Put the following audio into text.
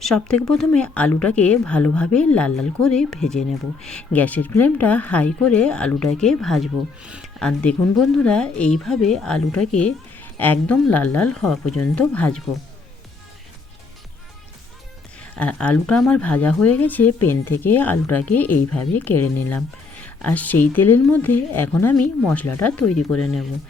সবথেকে প্রথমে আলুটাকে ভালোভাবে লাল লাল করে ভেজে নেব। গ্যাসের ফ্লেমটা হাই করে আলুটাকে ভাজবো। আর দেখুন বন্ধুরা, এইভাবে আলুটাকে একদম লাল লাল হওয়া পর্যন্ত ভাজবো। আর আলুটা আমার ভাজা হয়ে গেছে, প্যান থেকে আলুটাকে এইভাবে কেড়ে নিলাম। আর সেই তেলের মধ্যে এখন আমি মশলাটা তৈরি করে নেব।